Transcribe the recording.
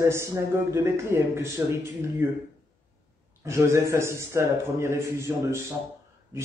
La synagogue de Bethléem que ce rite eut lieu. Joseph assista à la première effusion de sang du